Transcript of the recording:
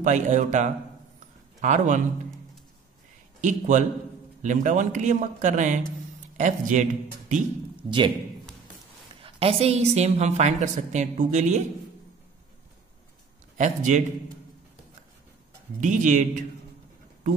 Pi iota r1 equal lambda 1 के लिए हम कर रहे हैं F Z D Z. ऐसे ही सेम हम फाइंड कर सकते हैं 2 के लिए, F Z D Z 2।